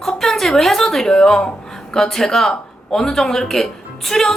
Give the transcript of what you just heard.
컷 편집을 해서 드려요. 그러니까 제가 어느 정도 이렇게 추려서.